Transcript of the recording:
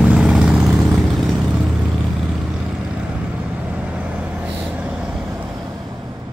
(no speech)